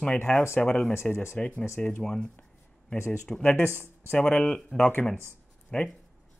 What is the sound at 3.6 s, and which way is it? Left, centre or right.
Speech, left.